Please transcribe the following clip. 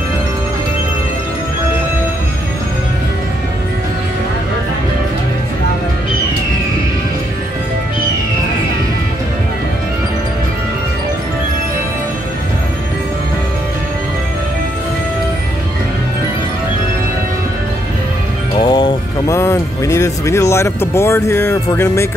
Oh, come on. We need to light up the board here if we're going to make